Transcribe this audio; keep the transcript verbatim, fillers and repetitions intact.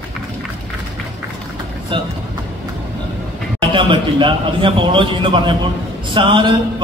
മാറ്റാൻ പറ്റില്ല, അത് ഞാൻ ഫോളോ ചെയ്യുന്നു പറഞ്ഞപ്പോൾ സാറ്.